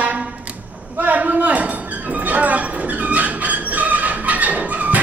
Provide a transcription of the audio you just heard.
过来，妹妹，过来。